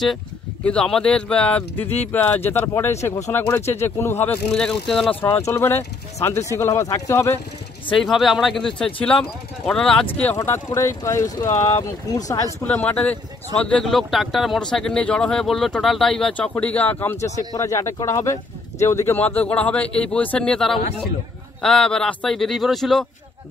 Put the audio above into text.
কিন্তু আমাদের দিদি জেতার পরে সে ঘোষণা করেছে যে কোনোভাবে কোনো জায়গায় উত্তেজনা ছড়ানো চলবে না, শান্তি শৃঙ্খলাভাবে থাকতে হবে। সেইভাবে আমরা কিন্তু ছিলাম। ওনারা আজকে হঠাৎ করেই কুমুরসা হাই স্কুলের মাঠে সদেক লোক ট্রাক্টর মোটরসাইকেল নিয়ে জড়ো হয়ে বললো টোটালটাই বা চকড়ি কামচে শেখ করা যে অ্যাটাক করা হবে, যে ওদিকে মারধর করা হবে, এই পজিশন নিয়ে তারা রাস্তায় বেরিয়ে পড়েছিল।